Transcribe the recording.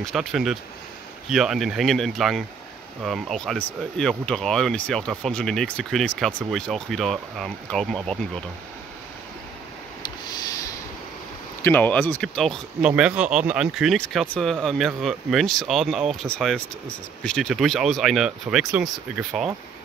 Stattfindet. Hier an den Hängen entlang, auch alles eher ruderal, und ich sehe auch da vorne schon die nächste Königskerze, wo ich auch wieder Raupen erwarten würde. Genau, also es gibt auch noch mehrere Arten an Königskerze, mehrere Mönchsarten auch. Das heißt, es besteht hier durchaus eine Verwechslungsgefahr.